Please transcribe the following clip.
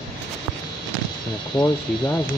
It's going to close you guys.